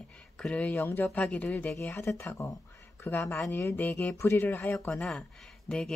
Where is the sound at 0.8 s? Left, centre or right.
Left.